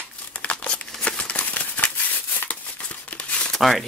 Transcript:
Alright,